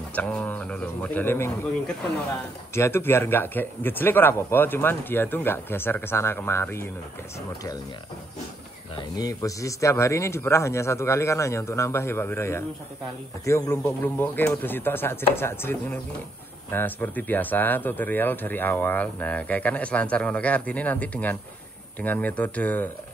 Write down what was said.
Kenceng ngono lho. Modele ming Nggo ngiket kan ora. Dia tuh biar nggak gejlek ora apa-apa, cuman dia tuh nggak geser ke sana kemari ngono lho, guys, modelnya. Nah, ini posisi setiap hari ini diperah hanya satu kali karena hanya untuk nambah ya, Pak Wiro ya. Satu kali. Jadi yang nglumpuk-nglumpuk ke wedhus sitok sak cerit sak cerit ngono ki. Nah, seperti biasa tutorial dari awal. Nah, kayak kan es lancar ngono kayak artinya nanti dengan metode.